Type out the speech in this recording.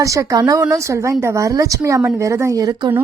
வருஷ கனவுன்னு சொல்வேன், இந்த வரலட்சுமி அம்மன் விரதம் இருக்கணும்.